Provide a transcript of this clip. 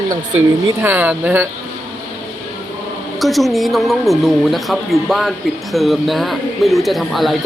หนังสือนิทานนะฮะ ก็ช่วงนี้น้องๆหนูๆนะครับ อยู่บ้านปิดเทอมนะฮะไม่รู้จะทำอะไร